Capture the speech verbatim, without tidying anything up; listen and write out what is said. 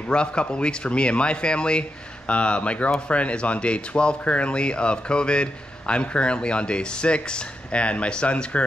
Rough couple weeks for me and my family. Uh, my girlfriend is on day twelve currently of COVID. I'm currently on day six, and my son's currently